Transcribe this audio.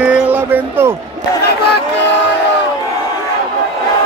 Gila Bento.